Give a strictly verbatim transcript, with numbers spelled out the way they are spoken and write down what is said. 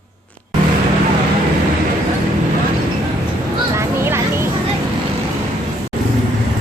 ร้านนี้ร้านนี้